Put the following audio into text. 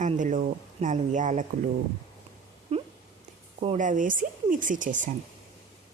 అందులో 4 యాలకులు కూడా వేసి మిక్సీ చేశాను.